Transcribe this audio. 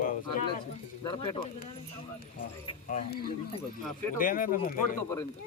जरा पेटवा. उद्या येणार ना संध्याकाळी? तोपर्यंत.